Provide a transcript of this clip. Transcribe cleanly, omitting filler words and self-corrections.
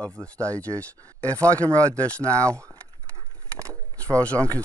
Of the stages. If I can ride this now, as far as I'm concerned,